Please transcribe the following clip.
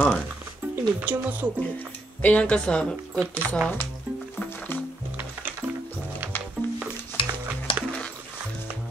めっちゃうまそうこれ。なんかさ、こうやってさ。